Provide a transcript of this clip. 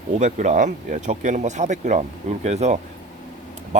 500g, 예, 적게는 뭐 400g 이렇게 해서.